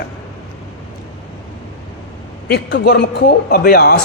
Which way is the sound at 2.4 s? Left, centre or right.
Left.